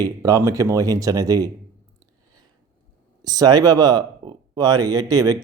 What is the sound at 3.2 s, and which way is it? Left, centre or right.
Speech, centre.